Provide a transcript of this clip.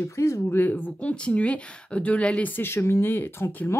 Prise, vous continuez de la laisser cheminer tranquillement.